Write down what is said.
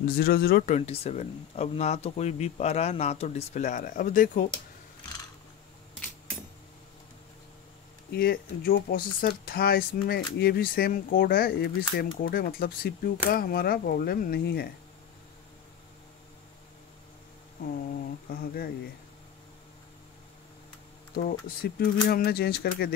0027। अब ना तो कोई बीप आ रहा है ना तो डिस्प्ले आ रहा है। अब देखो ये जो प्रोसेसर था इसमें ये भी सेम कोड है, ये भी सेम कोड है, मतलब CPU का हमारा प्रॉब्लम नहीं है। कहाँ गया ये? तो CPU भी हमने चेंज करके।